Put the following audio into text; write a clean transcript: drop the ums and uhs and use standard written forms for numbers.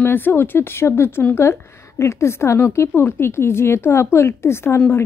में से उचित शब्द चुनकर रिक्त स्थानों की पूर्ति कीजिए। तो आपको रिक्त स्थान भर।